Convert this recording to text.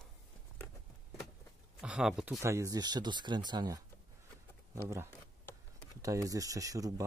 Aha, bo tutaj jest jeszcze do skręcania. Dobra. Tutaj jest jeszcze śruba.